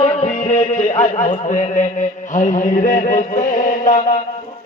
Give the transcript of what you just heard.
ফিরেছে আজ হোসেনে, হায় রে হোসেনা।